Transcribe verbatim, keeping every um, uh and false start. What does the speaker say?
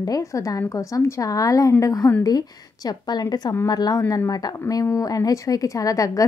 So దానికోసం చాలా ఎండగా ఉంది, చెప్పాలంటే సమ్మర్లా ఉందన్నమాట. మేము ఎన్హెచ్ ఫైవ్కి చాలా దగ్గర.